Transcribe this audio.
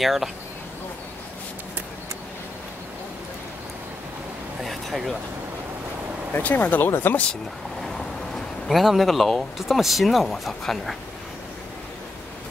蔫了。哎呀，太热了！哎，这边的楼咋这么新呢？你看他们那个楼都这么新呢，我操，看着。